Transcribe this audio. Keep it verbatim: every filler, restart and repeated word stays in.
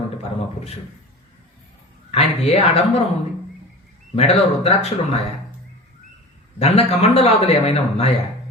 పరమ పురుషుడు. ఆయనకి ఏ ఆడంబరం ఉంది? మెడలో రుద్రాక్షలు ఉన్నాయా? దండ కమండలాదులు ఏమైనా ఉన్నాయా?